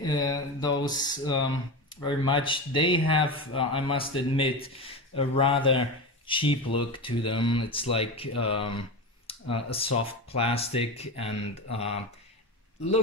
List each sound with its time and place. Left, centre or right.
0.0 s speech: centre